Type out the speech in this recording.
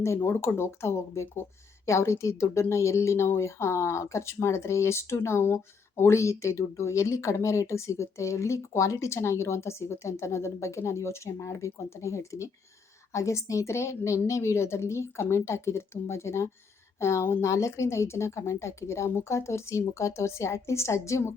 ನೋಡ್ಕೊಂಡು ಹೋಗ್ತಾ ಹೋಗಬೇಕು. ಯಾವ ರೀತಿ ದುಡ್ಡನ್ನು ಎಲ್ಲಿ ನಾವು ಖರ್ಚು ಮಾಡಿದ್ರೆ ಎಷ್ಟು ನಾವು ಉಳಿಯುತ್ತೆ ದುಡ್ಡು, ಎಲ್ಲಿ ಕಡಿಮೆ ರೇಟಿಗೆ ಸಿಗುತ್ತೆ, ಎಲ್ಲಿ ಕ್ವಾಲಿಟಿ ಚೆನ್ನಾಗಿರುವಂಥ ಸಿಗುತ್ತೆ ಅಂತ ಅನ್ನೋದ್ರ ಬಗ್ಗೆ ನಾನು ಯೋಚನೆ ಮಾಡಬೇಕು ಅಂತಲೇ ಹೇಳ್ತೀನಿ. ಹಾಗೆ ಸ್ನೇಹಿತರೆ, ನಿನ್ನೆ ವೀಡಿಯೋದಲ್ಲಿ ಕಮೆಂಟ್ ಹಾಕಿದ್ರು ತುಂಬ ಜನ, ಒಂದು 4ರಿಂದ 5 ಜನ ಕಮೆಂಟ್ ಹಾಕಿದ್ದೀರಾ, ಮುಖ ತೋರಿಸಿ ಮುಖ ತೋರಿಸಿ, ಅಟ್ಲೀಸ್ಟ್ ಅಜ್ಜಿ ಮುಖ.